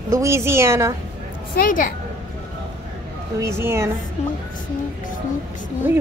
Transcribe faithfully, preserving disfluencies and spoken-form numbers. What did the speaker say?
Louisiana. Say that. Louisiana. Sneak, sneak, sneak, sneak. What are you